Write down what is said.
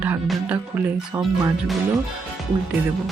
ঢাকনাটা খুলে সব মাছগুলো উল্টে দেব।